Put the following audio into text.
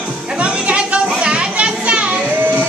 Come on, we gotta go side to side.